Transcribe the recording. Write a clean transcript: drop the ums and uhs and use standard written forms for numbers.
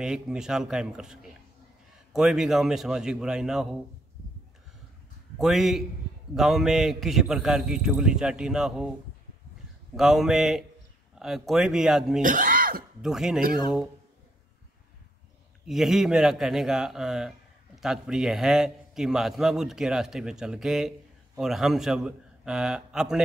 एक मिसाल कायम कर सके। कोई भी गांव में सामाजिक बुराई ना हो, कोई गांव में किसी प्रकार की चुगली चाटी ना हो, गांव में कोई भी आदमी दुखी नहीं हो। यही मेरा कहने का तात्पर्य है कि महात्मा बुद्ध के रास्ते पे चल के और हम सब अपने।